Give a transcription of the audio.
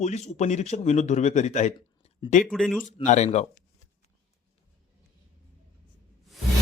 Police उपनिरीक्षक विनोद धुर्वे करीत आहेत. Day to day news, Narayangaon.